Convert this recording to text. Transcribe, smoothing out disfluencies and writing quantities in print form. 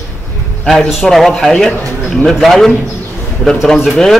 ادي الصورة واضحة اهيت، ال midline وده ال transverse.